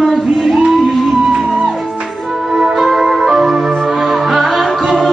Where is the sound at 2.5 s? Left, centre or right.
Centre.